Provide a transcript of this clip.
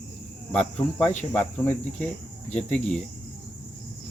Bathroom পায়, সে বাথরুমের দিকে যেতে গিয়ে।